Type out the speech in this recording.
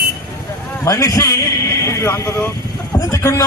మనిషి బ్రతికున్న.